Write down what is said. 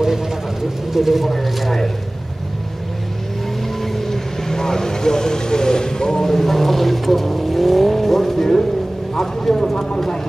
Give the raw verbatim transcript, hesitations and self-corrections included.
れの中、ぐっと出てこないといけない。さあ、実況選手、ゴールいっぷんよんじゅうはちびょうさんまるさん。